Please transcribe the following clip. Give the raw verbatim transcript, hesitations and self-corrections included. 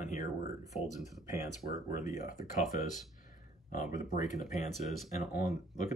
Here where it folds into the pants, where, where the, uh, the cuff is, uh, where the break in the pants is. And on, look at